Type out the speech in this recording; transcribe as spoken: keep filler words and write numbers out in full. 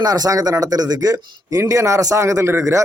அரசாங்கத்தை நடத்துறதுக்கு இந்தியன் அரசாங்கத்தில் இருக்கிற.